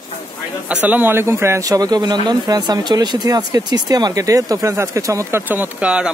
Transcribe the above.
আসসালামু আলাইকুম ফ্রেন্ডস, সবাইকে অভিনন্দন। ফ্রেন্ডস, আমি চলে এসেছি আজকে চিশতিয়া মার্কেটে। তো ফ্রেন্ডস, আজকে চমৎকার চমৎকার।